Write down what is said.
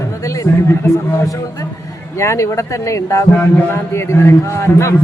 എന്നതിൽ എനിക്ക് വളരെ സന്തോഷമുണ്ട്. ഞാൻ ഇവിടെ തന്നെ ഉണ്ടാകും 3-ാം തീയതി വരെ. കാരണം